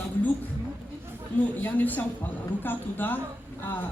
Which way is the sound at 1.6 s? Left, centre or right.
Left.